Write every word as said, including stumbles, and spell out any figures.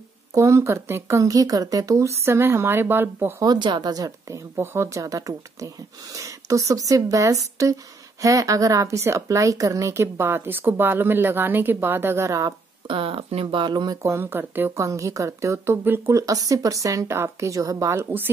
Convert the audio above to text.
Com करते हैं, कंघी करते हैं, तो उस समय हमारे बाल बहुत ज्यादा झड़ते हैं, बहुत ज्यादा टूटते हैं। तो सबसे बेस्ट है अगर आप इसे अप्लाई करने के बाद, इसको बालों में लगाने के बाद अगर आप अपने बालों में कॉम करते हो, कंघी करते हो, तो बिल्कुल अस्सी परसेंट आपके जो है बाल उसी।